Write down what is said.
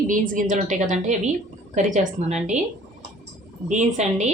Beans గింజలు ఉంటాయి కదండి, అవి కర్రీ చేస్తున్నానండి. బీన్స్ అండి.